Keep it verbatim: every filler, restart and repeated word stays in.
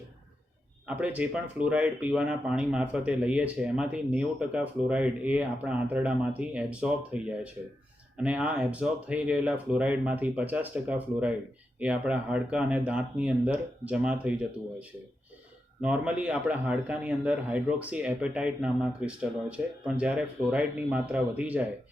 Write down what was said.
આપણે જે પણ ફ્લોરાઇડ પીવાના પાણી મારફતે લઈએ છીએ, એમાંથી નેવું ટકા ફ્લોરાઇડ એ આપણા આંતરડામાંથી એબ્ઝોર્બ થઈ જાય છે અને આ એબ્ઝોર્બ થઈ ગયેલા ફ્લોરાઇડમાંથી પચાસ ટકા ફ્લોરાઇડ એ આપણા હાડકાં અને દાંતની અંદર જમા થઈ જતું હોય છે. નોર્મલી આપણા હાડકાની અંદર હાઇડ્રોક્સી એપેટાઇટ નામના ક્રિસ્ટલ હોય છે, પણ જ્યારે ફ્લોરાઇડની માત્રા વધી જાય.